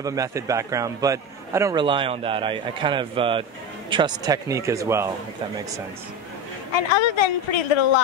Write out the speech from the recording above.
A method background, but I don't rely on that. I kind of trust technique as well, if that makes sense. And other than Pretty Little